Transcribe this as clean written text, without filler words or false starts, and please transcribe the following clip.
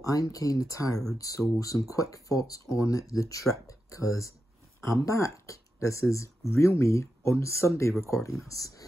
I'm kind of tired, so some quick thoughts on the trip, because I'm back. This is real me on Sunday recording this.